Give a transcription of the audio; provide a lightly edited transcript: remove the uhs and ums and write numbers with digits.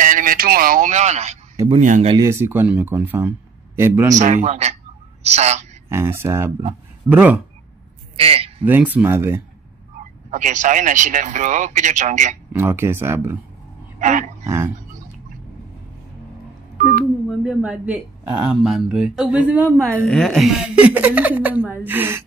Eh, nimetuma, umeona? Hebu niangalie, sikuwa nimeconfirm. Eh, bro, ndo hii. Sawa bwana. Sawa. Ah, sawa bro. Bro, Eh, thanks madhe. Okay, sawa, haina shida bro. Kuja tuongee. Okay, sawa bro. Ah. Ah. Babe, umemwambia madhe. Ah, mandhe. Umesema madhe. Madhe, badala useme madhe.